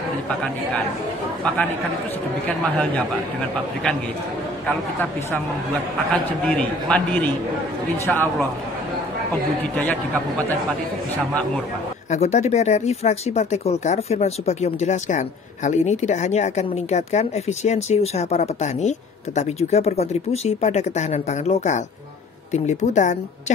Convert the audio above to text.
Seperti pakan ikan. Pakan ikan itu sedemikian mahalnya, Pak, dengan pabrikan gitu. Kalau kita bisa membuat pakan sendiri, mandiri, insya Allah pembudidaya di Kabupaten Pati itu bisa makmur, Pak. Anggota DPR RI fraksi Partai Golkar Firman Soebagyo menjelaskan, hal ini tidak hanya akan meningkatkan efisiensi usaha para petani, tetapi juga berkontribusi pada ketahanan pangan lokal. Tim Liputan,